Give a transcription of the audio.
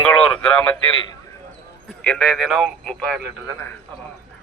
பெங்களூர் கிராமத்தில் இன்றைய தினம் 30,000 லிட்டர் தானே?